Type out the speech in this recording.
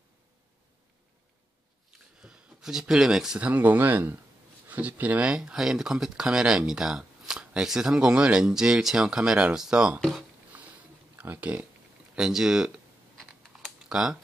후지필름 X30은 후지필름의 하이엔드 컴팩트 카메라입니다. X30은 렌즈 일체형 카메라로서 이렇게 렌즈가